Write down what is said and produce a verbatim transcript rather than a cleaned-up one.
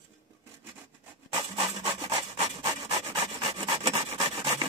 (no speech)